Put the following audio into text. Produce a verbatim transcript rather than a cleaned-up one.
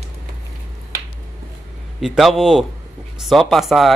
Então vou só passar.